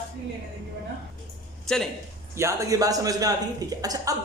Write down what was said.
चलें, यहां तक ये बात समझ में आती है, ठीक है। अच्छा, अब।